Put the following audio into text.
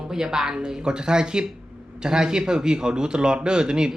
พยาบาลเลย ก็จะถ่ายคลิป จะถ่ายคลิปให้พี่เขาดูตลอดเด้อ ตัวนี้